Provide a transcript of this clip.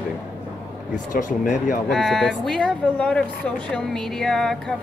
Is social media, what is the best? We have a lot of social media.